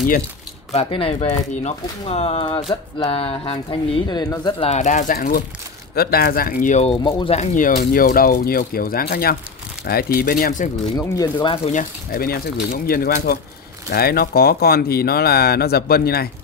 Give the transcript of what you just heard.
Nhiên. Và cái này về thì nó cũng rất là hàng thanh lý cho nên nó rất là đa dạng luôn. Rất đa dạng, nhiều mẫu dáng, nhiều đầu, nhiều kiểu dáng khác nhau. Đấy thì bên em sẽ gửi ngẫu nhiên cho các bác thôi nhá. Đấy, bên em sẽ gửi ngẫu nhiên cho các bác thôi. Đấy, nó có con thì nó là nó dập vân như này.